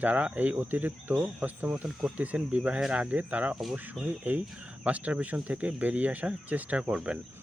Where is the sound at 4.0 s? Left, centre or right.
Centre.